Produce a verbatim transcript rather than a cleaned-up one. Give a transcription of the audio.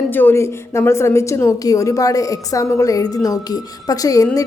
ജോലി നമ്മൾ ശ്രമിച്ചു നോക്കി, ഒരുപാട് എക്സാമുകൾ എഴുതി നോക്കി, പക്ഷേ എന്നിട്ട്.